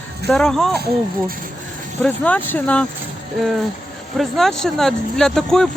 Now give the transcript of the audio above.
Дорога обувь призначена для такої.